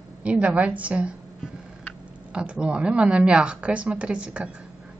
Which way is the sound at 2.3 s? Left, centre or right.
Centre.